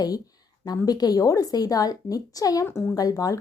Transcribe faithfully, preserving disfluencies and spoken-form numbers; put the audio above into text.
நம்பிக்கையோடு செய்தால் நிச்சயம் உங்கள் வாழ்க்கை.